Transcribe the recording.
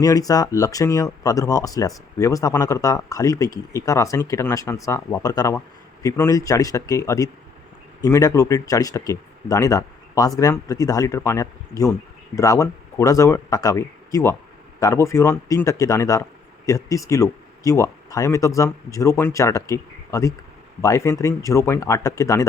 अळीचा लक्षणीय प्रादुर्भाव असल्यास व्यवस्थापनाकरता खालीलपैकी एका रासायनिक कीटकनाशकांचा वापर करावा. फिप्रोनिल 40% अधिक इमिडॅक्लोप्रिड 40% दाणेदार 5 ग्रॅम प्रति 10 लिटर पाण्यात घेऊन द्रावण खोडाजवळ टाकावे किंवा कार्बोफ्युरॉन 3% दाणेदार 33 किलो किंवा थायोमिथॉक्झाम 0.4% अधिक बायफेन्थ्रिन 0.8% दाणेदार.